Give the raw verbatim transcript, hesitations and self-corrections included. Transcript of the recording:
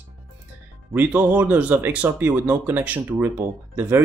Retail holders of X R P with no connection to Ripple, the very